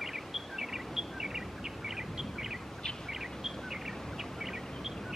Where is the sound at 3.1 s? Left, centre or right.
Centre.